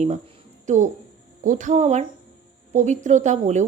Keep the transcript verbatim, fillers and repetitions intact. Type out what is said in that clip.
তো কোথাও আবার পবিত্রতা বলেও।